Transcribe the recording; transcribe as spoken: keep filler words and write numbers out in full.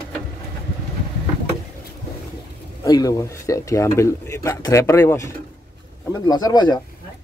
Ini lho, Bos, diambil Pak driver ya, Bos. Aman losor, Bos, ya.